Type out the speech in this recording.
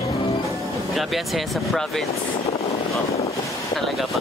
Grabe ang saya sa province. Oh, talaga ba?